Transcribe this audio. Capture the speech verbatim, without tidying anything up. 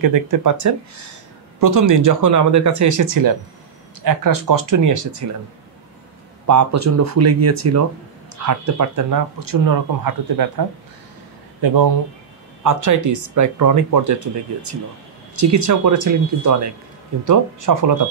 দেখতে পাচ্ছেন। প্রথম দিন যখন আমাদের কাছে এসেছিলেন, একরাশ কষ্ট নিয়ে এসেছিলেন, পা প্রচণ্ড ফুলে গিয়েছিল, হাঁটতে পারতেন না, প্রচণ্ড রকম হাঁটুতে ব্যথা এবং আর্থ্রাইটিস প্রায় ক্রনিক পর্যায়ে চলে গিয়েছিল। চিকিৎসাও করেছিলেন কিন্তু অনেক, কিন্তু সফলতা।